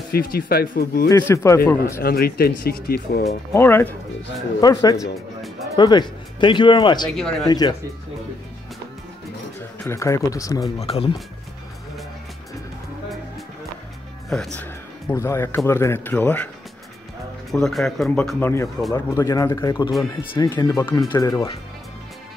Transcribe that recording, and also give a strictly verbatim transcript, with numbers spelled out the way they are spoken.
fifty-five for boots. fifty-five for boots. one hundred ten sixty for All right. for Perfect. Snowboard. Perfect. Thank you very much. Thank you very much. Thank you. Şöyle kayak odasına bir bakalım. Evet. Burada ayakkabıları denettiriyorlar. Burada kayakların bakımlarını yapıyorlar. Burada genelde kayak odalarının hepsinin kendi bakım üniteleri var.